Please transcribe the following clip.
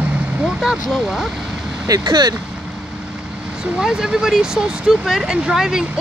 Won't that blow up? It could. So why is everybody so stupid and driving